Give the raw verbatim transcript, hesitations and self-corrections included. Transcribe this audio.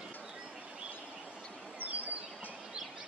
(no speech)